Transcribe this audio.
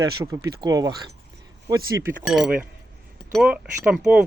Що по підковах. Оці підкови. То штамповка.